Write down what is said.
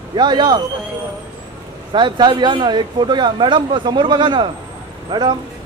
या या साहेब, साहेब या ना, एक फोटो घ्या. मॅडम, समोर बघा ना मॅडम.